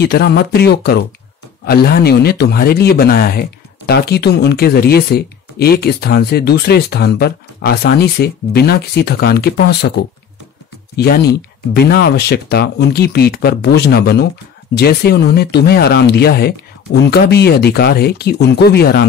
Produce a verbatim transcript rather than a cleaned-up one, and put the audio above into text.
की तरह मत प्रयोग करो। अल्लाह ने उन्हें तुम्हारे लिए बनाया है ताकि तुम उनके जरिए से एक स्थान से दूसरे स्थान पर आसानी से बिना किसी थकान के पहुंच सको। यानी बिना आवश्यकता उनकी पीठ पर बोझ न बनो। जैसे उन्होंने तुम्हें आराम दिया है, उनका भी ये अधिकार है कि उनको भी आराम।